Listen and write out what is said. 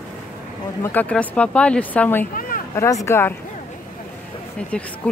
Вот мы как раз попали в самый разгар этих скульптур.